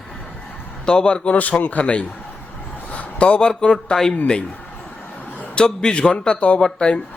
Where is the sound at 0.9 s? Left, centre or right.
Left.